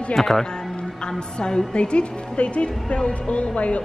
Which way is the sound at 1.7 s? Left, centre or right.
Left.